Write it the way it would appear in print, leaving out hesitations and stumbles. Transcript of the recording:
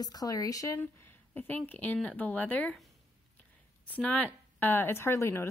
Discoloration, I think, in the leather. It's not, it's hardly noticeable.